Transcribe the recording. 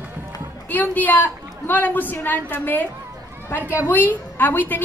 I un dia molt emocionant també, perquè avui tenim